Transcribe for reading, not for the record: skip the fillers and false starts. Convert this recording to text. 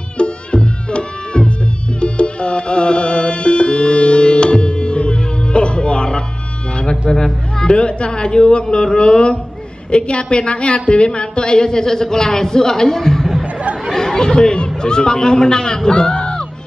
Oh, warak. Warak tenan. Nduk Cahayu wong loro. Iki apenake adewe mantuk ayo sesuk sekolah esuk ayo. Sesuk Panggah menang aku to.